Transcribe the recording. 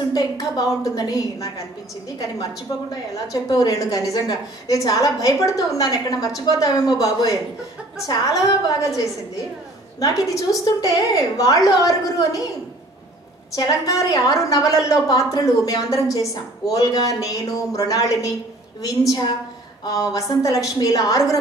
ఉంటే ఇంకా బాగుంటుందని నాకు అనిపించింది. కానీ మర్చిపోకుండా ఎలా చెప్పావు రేణుక, నిజంగా నేను చాలా భయపడుతూ ఉన్నాను ఎక్కడ మర్చిపోతావేమో బాబోయ్. చాలా బాగా చేసింది. నాకు ఇది చూస్తుంటే వాళ్ళు ఆరుగురు అని చలంగారి 6 నవలల్లో పాత్రలు మేమందరం చేశాం. ఓల్గా, నేను, మృణాళిని, వింధ్య, వసంతలక్ష్మి, ఇలా ఆరుగురు.